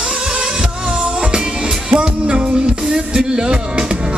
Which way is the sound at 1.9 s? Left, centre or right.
Right.